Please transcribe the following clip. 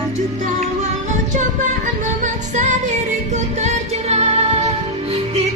Juta walau cobaan memaksa diriku terjerat.